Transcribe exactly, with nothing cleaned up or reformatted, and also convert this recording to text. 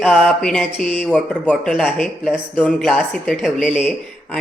पिण्याची water bottle आहे, plus दोन ग्लास इथे ठेवलेले.